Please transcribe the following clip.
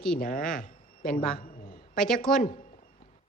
กี้นะ แม่นบ่ ไปจักคน